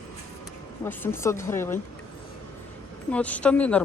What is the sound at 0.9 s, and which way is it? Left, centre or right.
Speech, centre.